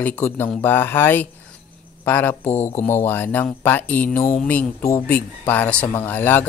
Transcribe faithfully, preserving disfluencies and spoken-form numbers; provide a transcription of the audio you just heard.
Likod ng bahay para po gumawa ng painuming tubig para sa mga alaga.